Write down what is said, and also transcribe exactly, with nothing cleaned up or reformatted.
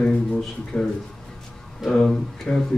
Motion carried. Um, Kathy.